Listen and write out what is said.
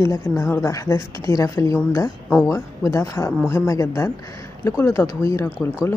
لك النهاردة أحداث كتيرة في اليوم ده، قوة ودفعة مهمة جدا لكل تطويرك ولكل.